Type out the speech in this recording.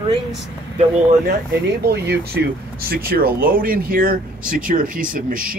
Rings that will enable you to secure a load in here, secure a piece of machinery.